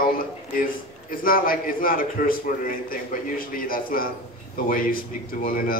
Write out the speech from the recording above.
Is it's not like it's not a curse word or anything, but usually that's not the way you speak to one another.